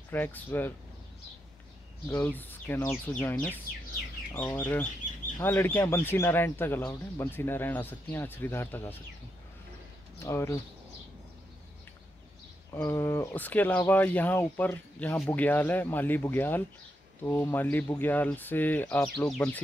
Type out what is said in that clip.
Treks where girls can also join us. और हाँ, लड़कियाँ बंसी नारायण तक अलाउड है, बंसी नारायण आ सकती हैं, आछरीधार तक आ सकती हैं। और उसके अलावा यहाँ ऊपर जहाँ बुग्याल है, माली बुग्याल, तो माली बुग्याल से आप लोग बंसी